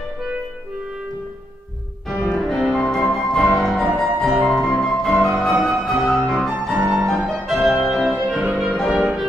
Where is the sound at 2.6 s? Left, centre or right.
Centre.